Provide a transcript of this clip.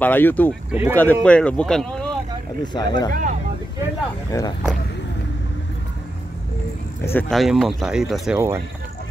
Para YouTube. Lo buscan después, lo buscan. Aquí está, mira. Mira. Ese está bien montadito, ese oval.